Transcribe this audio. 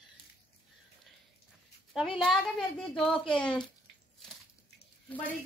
तवी लै के मेरी दो के बड़ी।